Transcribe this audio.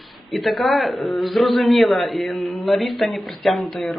І така зрозуміла і на відстані простягнутої руки.